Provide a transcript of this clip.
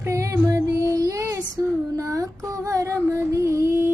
ప్రేమది యేసు నాకు వరమది.